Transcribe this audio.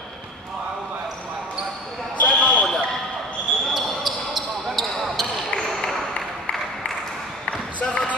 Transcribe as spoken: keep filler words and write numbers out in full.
雙方換人。雙方。